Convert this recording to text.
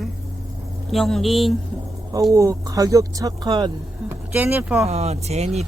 영린. 하고 가격 착한 제니퍼. 제니.